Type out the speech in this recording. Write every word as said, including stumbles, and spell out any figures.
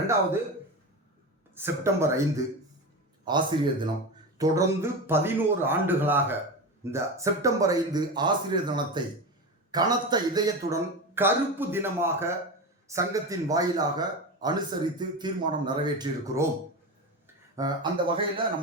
ரெண்டாவது, செப்டம்பர் ஐந்து ஆசிரியர் தினம். தொடர்ந்து பதினோரு ஆண்டுகளாக இந்த செப்டம்பர் ஐந்து ஆசிரியர் தினத்தை கனத்த இதயத்துடன் கருப்பு தினமாக சங்கத்தின் வாயிலாக அனுசரித்து தீர்மானம் நிறைவேற்றியிருக்கிறோம். அஹ் அந்த வகையில் நம்ம.